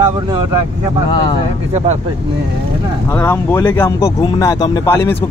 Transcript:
बराबर नहीं होता, किसी पास पैसा है, किसी पास पैसा नहीं है, है ना। अगर हम बोले कि हमको घूमना है तो हम नेपाली में इसको।